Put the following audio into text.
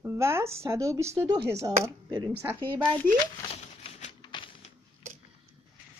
و 122,000. بریم صفحه بعدی.